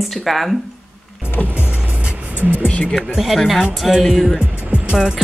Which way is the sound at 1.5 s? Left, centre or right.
Right.